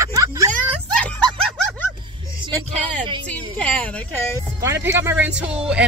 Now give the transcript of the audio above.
Yes! It can. Team can, okay? Going to pick up my rental and